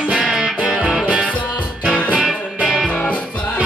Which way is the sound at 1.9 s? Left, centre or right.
Left.